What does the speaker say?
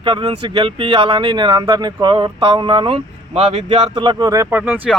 ఇక్కడ నుంచి గెలిపియాలని నేను అందరినీ కోరుతా ఉన్నాను. మా విద్యార్థులకు రేపటి నుంచి.